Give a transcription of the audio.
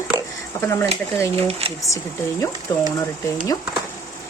അപ്പം നമ്മൾ എന്തൊക്കെ കഴിഞ്ഞു? ലിപ്സ്റ്റിക് ഇട്ട് കഴിഞ്ഞു, ടോണർ ഇട്ട് കഴിഞ്ഞു.